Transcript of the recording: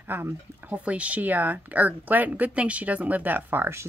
Hopefully she, good thing she doesn't live that far.